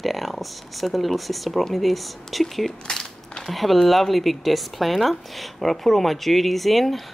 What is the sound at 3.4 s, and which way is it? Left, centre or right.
Speech, centre.